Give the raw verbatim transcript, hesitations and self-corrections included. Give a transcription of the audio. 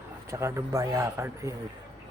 Tsaka ng bayakan. Ayan.